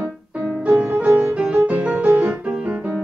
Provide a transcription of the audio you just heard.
(no speech)